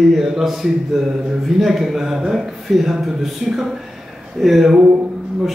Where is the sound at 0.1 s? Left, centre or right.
Centre.